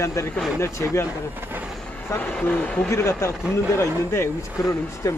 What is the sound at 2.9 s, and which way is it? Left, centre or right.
Speech, left.